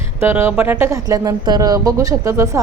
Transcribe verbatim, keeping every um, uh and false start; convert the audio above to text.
तर बटाटा घातल्यानंतर बघू शकता जसं.